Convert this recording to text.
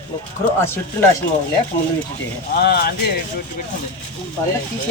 ఒక్కరు ఆ చెట్టు నాశనం లేక ముందు పెట్టింటే. అంతే పెట్టుకుంది. బండ తీసి.